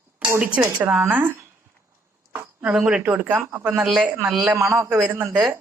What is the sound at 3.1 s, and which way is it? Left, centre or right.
Speech, centre.